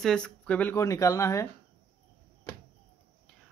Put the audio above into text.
इस केबल को निकालना है।